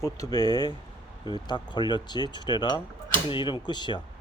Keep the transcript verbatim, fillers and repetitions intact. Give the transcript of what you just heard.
포트배에 여기 딱 걸렸지, 추레라. 그냥 이러면 끝이야.